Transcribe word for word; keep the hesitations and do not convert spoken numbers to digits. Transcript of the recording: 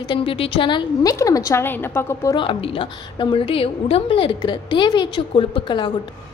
Health and beauty channel. இன்றைக்கி நம்ம சேனலை என்ன பார்க்க போகிறோம் அப்படின்னா, நம்மளுடைய உடம்பில் இருக்கிற தேவையற்ற கொழுப்புக்களாகட்டும்.